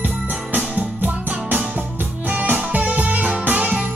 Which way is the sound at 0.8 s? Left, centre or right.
Right.